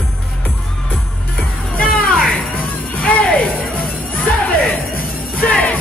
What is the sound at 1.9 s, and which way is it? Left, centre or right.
Music, left.